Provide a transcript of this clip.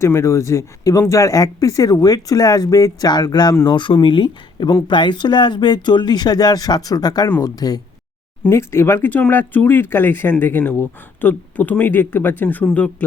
সিস্টেমে রয়েছে এবং যার এক পিসের ওয়েট চলে আসবে 4 গ্রাম 900 মিলি এবং প্রাইস চলে আসবে 40,700 টাকার মধ্যে। নেক্সট এবার কিছু আমরা চুড়ির কালেকশান দেখে নেব। তো প্রথমেই দেখতে পাচ্ছেন সুন্দর।